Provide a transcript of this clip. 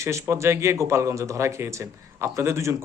শেষ পর্যায়ে গিয়ে গোপালগঞ্জে ধরা খেয়েছেন। আপনাদের দুজন।